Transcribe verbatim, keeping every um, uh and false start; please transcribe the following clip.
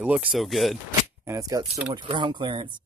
It looks so good, and it's got so much ground clearance.